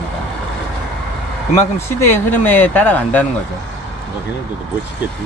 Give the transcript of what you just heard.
그만큼 시대의 흐름에 따라간다는 거죠. 걔네들도 멋있게.